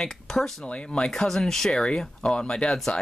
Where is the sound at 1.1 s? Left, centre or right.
Centre.